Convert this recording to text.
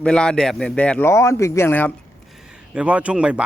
เวลาแดดเนี่ยแดดร้อนเปรี้ยงๆเลยครับ โดยเฉพาะช่วงบ่าย